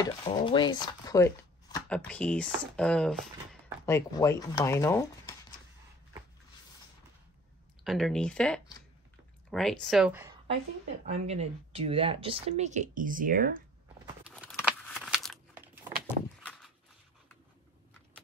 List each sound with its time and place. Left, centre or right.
0.0 s speech: centre
7.8 s speech: centre
11.1 s speech: right
14.0 s crumpling: centre